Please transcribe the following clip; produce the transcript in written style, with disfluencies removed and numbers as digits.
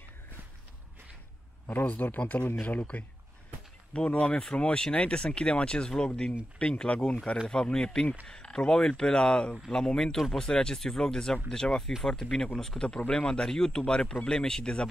Roz doar pantalonii Ralucăi. Bun, oameni frumoși, înainte să închidem acest vlog din Pink Lagoon, care de fapt nu e pink, probabil pe la momentul postării acestui vlog deja va fi foarte bine cunoscută problema, dar YouTube are probleme și.